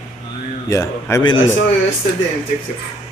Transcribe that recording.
Yeah, I will. I saw you yesterday in TikTok.